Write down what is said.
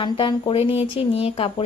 টান করে নিয়েছি, নিয়ে কাপড়।